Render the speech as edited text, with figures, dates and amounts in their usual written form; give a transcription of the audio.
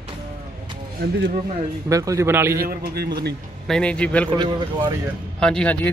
ایہدی ضرور بنائیو جی۔ بالکل جی، بنا لئی جی۔ ایہدے کوئی قیمت نہیں۔ نہیں نہیں جی، بالکل۔ ایہدے کول کواری ہے۔ ہاں جی ہاں جی۔